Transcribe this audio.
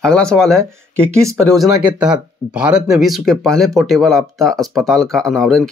अगला सवाल है कि किस परियोजना के तहत भारत ने विश्व के पहले पोर्टेबल आपदा अस्पताल का अनावरण